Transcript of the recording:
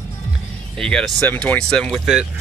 You got a 727 with it.